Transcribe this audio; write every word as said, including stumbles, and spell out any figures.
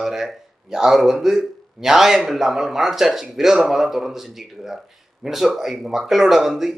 தவிர அவர் வந்து நியாயம் இல்லாமல் மனசாட்சிக்கு விரோதமாக தான் தொடர்ந்து செஞ்சுக்கிட்டு இருக்கிறார். மினிசோ இந்த மக்களோட வந்து.